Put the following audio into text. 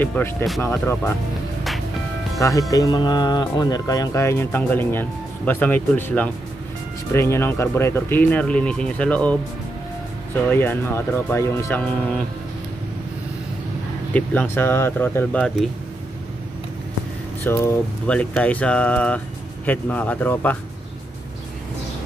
First step mga katropa. Kahit kayong mga owner, kayang-kaya nyo tanggalin yan. Basta may tools lang. Spray nyo ng carburetor cleaner, linisin nyo sa loob. So ayan mga katropa, yung isang tip lang sa throttle body. So balik tayo sa head mga katropa.